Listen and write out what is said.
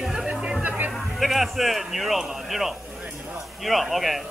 这个是牛肉吗？牛肉，牛肉，OK。